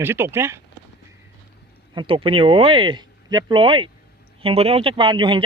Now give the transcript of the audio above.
ดี๋ยวสิตกเนี่ย มันตกไปนี่โอ้ยเรียบร้อย แห่งบ่ได้ออกจากบ้านอยู่แห่ง